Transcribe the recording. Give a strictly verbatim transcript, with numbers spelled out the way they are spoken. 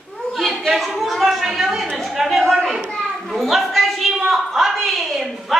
Дітки, а чому ж ваша ялиночка не горить? Ну, скажімо, один, два.